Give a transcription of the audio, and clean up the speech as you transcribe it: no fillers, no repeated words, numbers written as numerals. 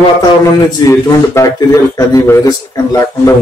వాతావరణం నుంచి ఎటువంటి బ్యాక్టీరియాలు కానీ వైరస్లు కానీ లేకుండా.